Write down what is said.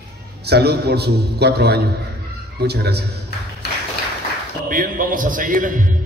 Salud por sus 4 años. Muchas gracias. Bien, vamos a seguir.